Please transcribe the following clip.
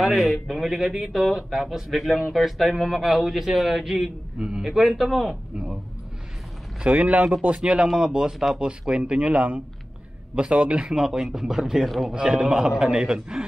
Pare, bumili ka dito, tapos biglang first time mo makahuli sa jig. Eh, kwento mo. Oo. So yun lang, ipopost nyo lang mga boss, tapos kwento nyo lang. Basta wag lang yung mga kwentong barbero, masyado mahaba na yun.